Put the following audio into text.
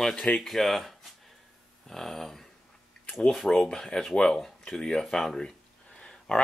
I'm going to take Wolf Robe as well to the foundry. All right.